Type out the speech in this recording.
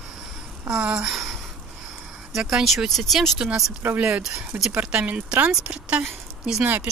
Заканчиваются тем, что нас отправляют в департамент транспорта. Не знаю,